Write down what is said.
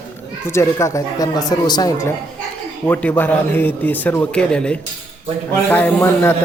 पुजारी काका आहेत, त्यांना सर्व सांगितलं, ओटी भरा आणि हे ते सर्व केलेलं आहे. आणि काय म्हणणं.